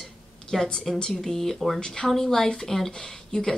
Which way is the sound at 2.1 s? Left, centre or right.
Centre.